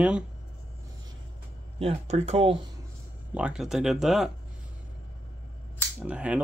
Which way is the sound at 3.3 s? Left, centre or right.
Centre.